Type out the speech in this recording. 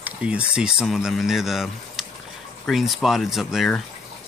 You can see some of them in there, the green spotteds up there.